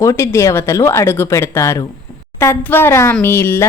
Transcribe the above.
కోటి దేవతలు అడుగు పెడతారు. తద్వారా మీ ఇల్లు.